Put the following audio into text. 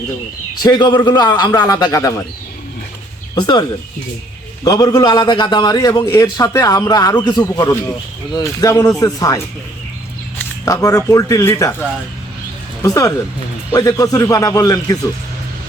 সেই গোবরগুলো আমরা আলাদা গাদা মারি, বুঝতে পারছেন? গোবরগুলো আলাদা গাদা মারি এবং এর সাথে আমরা আরো কিছু উপকরণ দিই, যেমন হচ্ছে ছাই, তারপরে পোলট্রির লিটার, বুঝতে পারছেন? ওই যে কচুরি পানা বললেন কিছু।